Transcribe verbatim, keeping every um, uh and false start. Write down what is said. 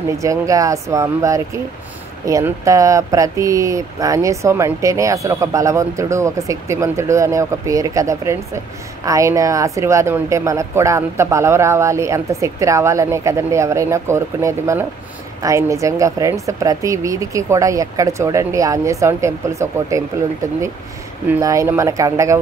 నిజంగా ఆ స్వామివారికి ఎంత ప్రతి ఆంజనేయ స్వామి అంటేనే అసలు ఒక బలవంతుడు, ఒక శక్తిమంతుడు అనే ఒక పేరు కదా ఫ్రెండ్స్. ఆయన ఆశీర్వాదం ఉంటే మనకు కూడా అంత బలం రావాలి, అంత శక్తి రావాలనే కదండి ఎవరైనా కోరుకునేది మనం. ఆయన నిజంగా ఫ్రెండ్స్ ప్రతి వీధికి కూడా ఎక్కడ చూడండి ఆంజనేయ స్వామి టెంపుల్స్ ఒక్కో టెంపుల్ ఉంటుంది. ఆయన మనకు అండగా.